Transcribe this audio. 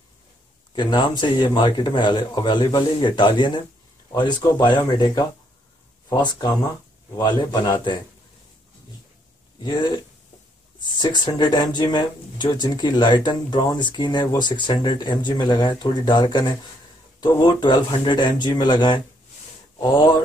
के नाम से ये मार्केट में अवेलेबल है। ये इटालियन है और इसको बायोमेडिका फॉस्कामा वाले बनाते हैं। ये 600 mg में, जो जिनकी lighten brown skin है वो 600 mg में लगाएं, थोड़ी डार्कन है तो वो 1200 mg में लगाएं। और